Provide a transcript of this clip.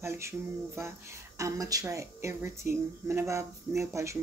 Polish remover. I'ma try everything. I never have nail polish.